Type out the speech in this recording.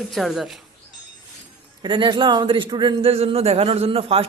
Charger. এটা নিয়ে আসলাম আমাদের স্টুডেন্টদের জন্য দেখানোর জন্য। ফার্স্ট।